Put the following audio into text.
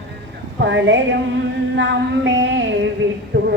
പലരും നമ്മെ വിട്ടു.